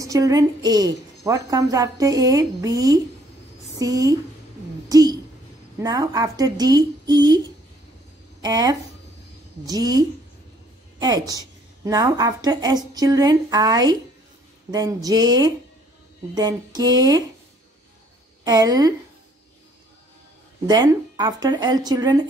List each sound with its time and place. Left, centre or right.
0.0 s a woman's voice: centre
4.8 s a sound: centre
5.8 s a woman's voice: centre
18.4 s a woman's voice: centre
20.6 s a woman's voice: centre